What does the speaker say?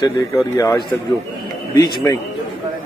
से लेकर ये आज तक जो बीच में।